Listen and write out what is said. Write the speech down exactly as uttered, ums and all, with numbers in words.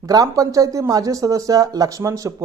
ಗ್ರಾಮ ಪಂಚಾಯಿತಿ ಮಾಜಿ ಸದಸ್ಯ ಲಕ್ಷ್ಮಣ್.